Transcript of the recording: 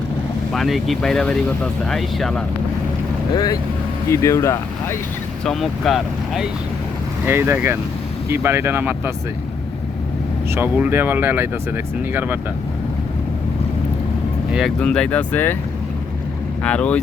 পানি কি বাইরে বাইরে করতেছে, আই শালা, এই কি ঢেউটা, আই চমৎকার, আই এই দেখেন কি বাড়িটা না মারতাছে, সব উল্টে পাল্টে এলাইতাছে, দেখছেন নি কারবারটা। এই একজন যাইতাছে আর ওই।